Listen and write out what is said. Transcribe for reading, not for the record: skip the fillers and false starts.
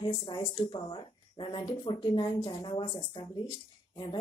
His rise to power. In 1949, China was established, and by